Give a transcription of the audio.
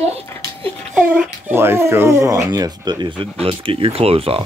Life goes on. Yes, but let's get your clothes off.